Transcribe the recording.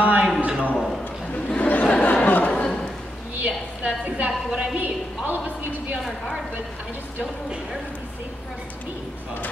Times and all. Yes, that's exactly what I mean. All of us need to be on our guard, but I just don't know where it would be safe for us to meet.